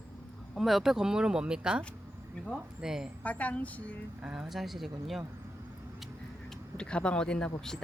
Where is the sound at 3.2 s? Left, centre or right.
Left.